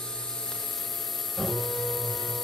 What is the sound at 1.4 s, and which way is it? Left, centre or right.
Mains hum, centre.